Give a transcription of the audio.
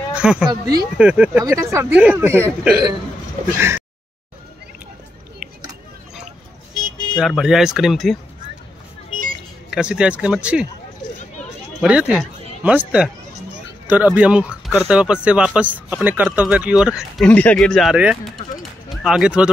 सर्दी अभी तक सर्दी चल रही है। तो यार बढ़िया आइसक्रीम थी। कैसी थी आइसक्रीम? अच्छी, बढ़िया थी, मस्त है। तो अभी हम कर्तव्य पथ से वापस अपने कर्तव्य की ओर इंडिया गेट जा रहे हैं। आगे थोड़ा।